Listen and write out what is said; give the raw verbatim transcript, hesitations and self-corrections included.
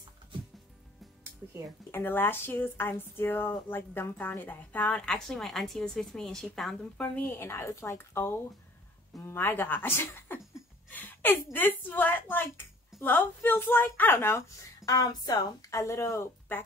We're here. And the last shoes, I'm still like dumbfounded that I found. Actually, my auntie was with me and she found them for me, and I was like, oh my gosh. Is this what like love feels like? I don't know. Um, so a little back.